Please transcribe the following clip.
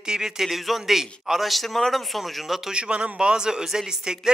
Bir televizyon değil. Araştırmalarım sonucunda Toshiba'nın bazı özel istekler